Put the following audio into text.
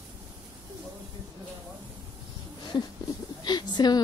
Semua.